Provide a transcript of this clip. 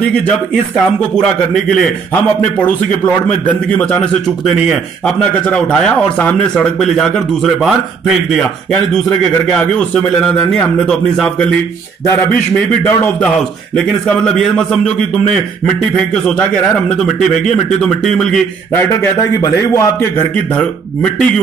कि जब इस काम को पूरा करने के लिए हम अपने पड़ोसी के प्लॉट में गंदगी मचाने से चूकते नहीं है। अपना कचरा उठाया और सामने सड़क पे ले जाकर दूसरे पार फेंक दिया, यानी दूसरे के घर के आगे, उससे में लेना देना नहीं, हमने तो अपनी साफ कर ली। The rubbish may be dirt off the house, लेकिन इसका मतलब ये मत समझो कि तुमने मिट्टी फेंक के सोचा कि यार हमने तो मिट्टी फेंकी है, मिट्टी तो मिट्टी ही मिल गई। राइटर कहता है कि भले ही वो आपके घर की मिट्टी क्यों।